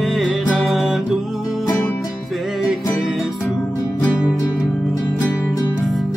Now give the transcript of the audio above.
Al dulce Jesús.